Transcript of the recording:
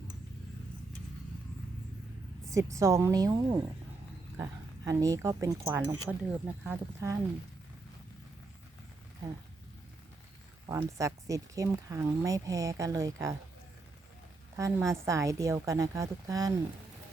12 นิ้ว ค่ะ อันนี้ก็เป็นขวานหลวงพ่อเดิมนะคะทุกท่าน ค่ะ ความศักดิ์สิทธิ์เข้มขลังไม่แพ้กันเลยค่ะ ท่านมาสายเดียวกันนะคะทุกท่าน